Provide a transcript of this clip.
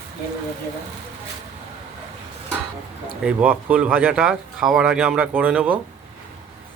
এই বকফুল ভাজাটা খাওয়ার আগে আমরা করে নেব।